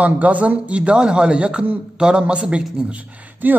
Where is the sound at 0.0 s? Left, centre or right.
Right.